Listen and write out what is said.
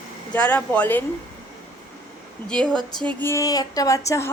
যারা বলেন যে হচ্ছে গিয়ে একটা বাচ্চা।